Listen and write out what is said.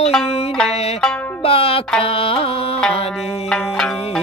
い出ばかり。